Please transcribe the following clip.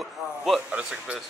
What? I just took a piss.